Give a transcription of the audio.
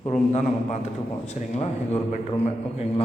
Room தான் நம்ம பார்த்துட்ருக்கோம். சரிங்களா? இது ஒரு பெட்ரூமு. ஓகேங்களா?